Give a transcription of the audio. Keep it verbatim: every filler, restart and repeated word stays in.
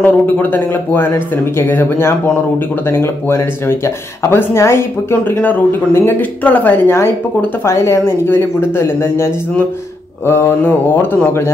റൂട്ടിൽ കൂടെ തന്നെ നിങ്ങൾ പോകാനായിട്ട് ശ്രമിക്കുക ഗൈസ്. അപ്പോൾ ഞാൻ പോണ റൂട്ടിൽ കൂടെ തന്നെ നിങ്ങൾ പോകാനായിട്ട് ശ്രമിക്കുക. അപ്പോൾ ഞാൻ ഈ പൊയ്ക്കൊണ്ടിരിക്കുന്ന റൂട്ടിൽ കൂടെ നിങ്ങൾക്ക് ഇഷ്ടമുള്ള ഫയൽ, ഞാൻ ഇപ്പോൾ കൊടുത്ത ഫയലായിരുന്നു, എനിക്ക് വലിയ പിടുത്തമില്ല. എന്തായാലും ഞാൻ ജസ്റ്റ് ഒന്ന് ഒന്ന് ഓർത്ത് നോക്കാം.